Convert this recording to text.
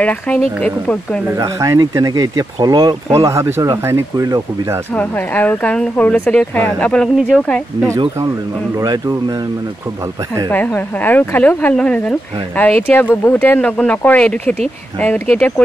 ৰাসায়নিক একো প্ৰয়োগ কৰিব? ৰাসায়নিক তেনেকৈ এতিয়া ফল অহাৰ পিছত ৰাসায়নিক কৰিলে অসুবিধা আছে। হয়, আৰু কাৰণ সৰু ল'ৰা ছোৱালীয়ে খায়, আপোনালোক নিজেও খায়? নিজেও খাওঁ, ল'ৰাইটো মানে খুব ভাল পায়। হয়, আৰু খালেও ভাল নহয় জানো? আৰু এতিয়া বহুতে নকৰে এইটো খেতি, গতিকে এতিয়া।